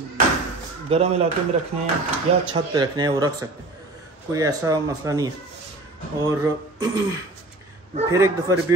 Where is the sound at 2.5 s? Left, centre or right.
Centre.